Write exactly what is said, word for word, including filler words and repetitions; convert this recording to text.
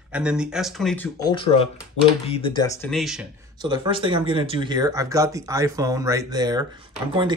And then the S twenty-two Ultra will be the destination. So the first thing I'm gonna do here, I've got the iPhone right there. I'm going to